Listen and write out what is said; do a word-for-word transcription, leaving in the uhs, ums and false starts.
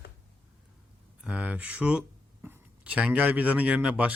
Ee, şu çengel vidanın yerine başka